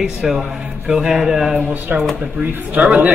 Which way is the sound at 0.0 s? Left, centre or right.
Centre.